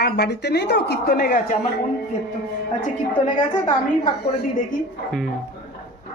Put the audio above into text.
বাড়িতে নেই তো, কীর্তনে গেছে আমার বোন, কীর্তন আচ্ছা কীর্তনে গেছে, তা আমিই ভাগ করে দিই দেখি। হুম।